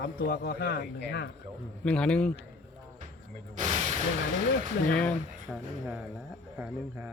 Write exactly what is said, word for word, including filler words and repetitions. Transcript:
ามตัวก็ห้าหนึ่งห้า หนึ่งหาหนึ่ง หนึ่งห้าหนึ่ง แม่น หาหนึ่งหาละหาหนึ่งหา